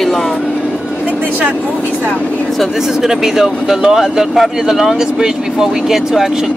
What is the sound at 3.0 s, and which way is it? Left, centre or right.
Speech, centre.